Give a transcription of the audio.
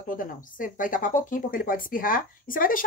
Toda não. Você vai tapar pouquinho, porque ele pode espirrar. E você vai deixar.